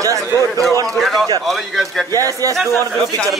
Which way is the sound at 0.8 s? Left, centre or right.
Centre.